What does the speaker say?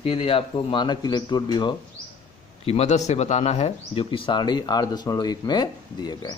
के लिए आपको मानक इलेक्ट्रोड विभव की मदद से बताना है, जो कि सारणी 8.1 में दिए गए।